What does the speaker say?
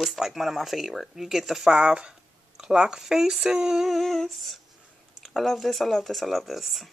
It's like one of my favorite. You get the 5 clock faces. I love this, I love this, I love this.